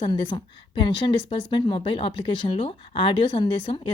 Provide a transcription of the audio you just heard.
సందేశం. Pension disbursement mobile అప్లికేషన్లో audio సందేశం.